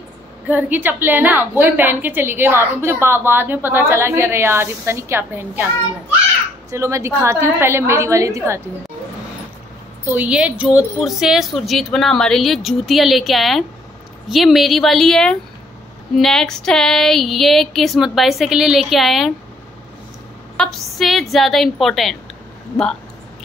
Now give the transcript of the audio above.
घर की चप्पलें है ना, वो ही पहन के चली गई वहाँ पे। मुझे बाद में पता चला कि अरे यार ये पता नहीं क्या पहन के आ गई मैं। चलो मैं दिखाती हूँ, पहले मेरी वाली दिखाती हूँ। तो ये जोधपुर से सुरजीत बना हमारे लिए जूतियाँ लेके आए हैं, ये मेरी वाली है। नेक्स्ट है ये किस्मत बाई से के लिए लेके आए हैं। सबसे ज़्यादा इम्पोर्टेंट बात।